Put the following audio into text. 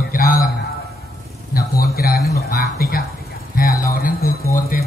ច្រើនណា កូនច្រើនហ្នឹងលំបាកតិច ហើយឥឡូវហ្នឹងគឺកូនទេ។